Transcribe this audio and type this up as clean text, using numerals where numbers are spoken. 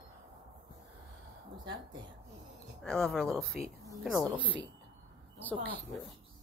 Who's out there? I love her little feet. Look at her little feet. So cute.